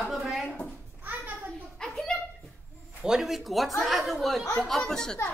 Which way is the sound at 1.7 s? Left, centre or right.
Centre.